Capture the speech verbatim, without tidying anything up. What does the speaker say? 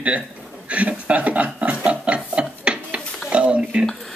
Yeah. I like it.